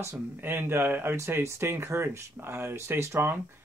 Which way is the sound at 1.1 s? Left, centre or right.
Right.